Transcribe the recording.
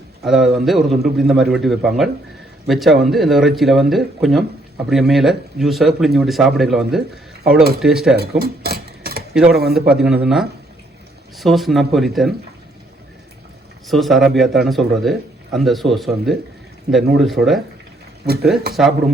அதாவது வந்து ஒரு துண்டு இப்படி இந்த மாதிரி வெட்டி வைப்பாங்க. வச்சா வந்து இந்த இறைச்சியில் வந்து கொஞ்சம் அப்படியே மேலே ஜூஸை புளிஞ்சு விட்டு சாப்பிடல வந்து அவ்வளோ டேஸ்ட்டாக இருக்கும். இதோட வந்து பார்த்திங்கன்னா சோஸ் நப்போலித்தன், சோஸ் அரபியாத்தான்னு சொல்கிறது. அந்த சோஸ் வந்து இந்த நூடுல்ஸோட விட்டு சாப்பிடும்.